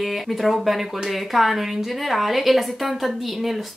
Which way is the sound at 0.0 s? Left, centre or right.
Centre.